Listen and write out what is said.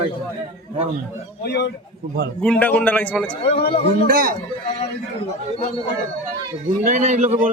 খুব ভালো। গুন্ডা গুন্ডা লাগছে মনে হচ্ছে। গুন্ডা গুন্ডাই না, লোকে বল।